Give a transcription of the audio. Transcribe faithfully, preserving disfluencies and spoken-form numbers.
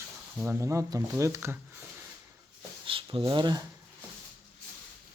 Ламінат, там плитка, шпалери.